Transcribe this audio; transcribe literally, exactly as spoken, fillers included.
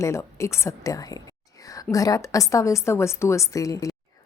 एक सत्य आहे. घरात अस्ताव्यस्त वस्तू असतील.